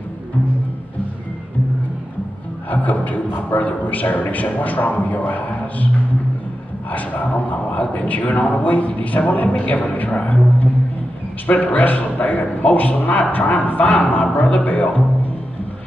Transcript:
I come to, my brother was there, and he said, "What's wrong with your eyes?" I said, "I don't know. I've been chewing on a weed." He said, "Well, let me give it a try." Spent the rest of the day and most of the night trying to find my brother Bill.